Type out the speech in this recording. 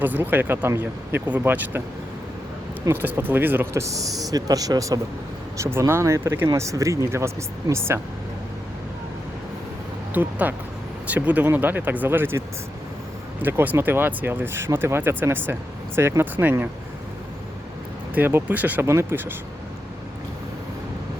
Розруха, яка там є, яку ви бачите, ну, хтось по телевізору, хтось від першої особи, щоб вона не перекинулась в рідні для вас місця. Тут так. Чи буде воно далі так, залежить від для когось мотивації, але ж мотивація — це не все. Це як натхнення. Ти або пишеш, або не пишеш.